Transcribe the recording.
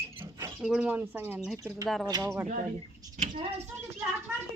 Good morning सगळ्यांना. इकडचा दरवाजा उघडतो आधी.